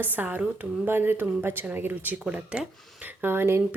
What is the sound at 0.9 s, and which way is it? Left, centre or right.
Speech, right.